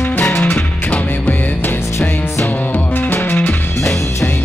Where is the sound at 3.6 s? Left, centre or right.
Left.